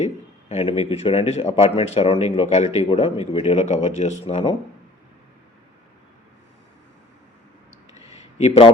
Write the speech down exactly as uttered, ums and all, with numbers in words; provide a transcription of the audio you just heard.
And మీకు చూడండి, apartment surrounding locality కూడా మీకు వీడియోలో కవర్ చేస్తున్నాను. ఈ ప్రాపర్టీ.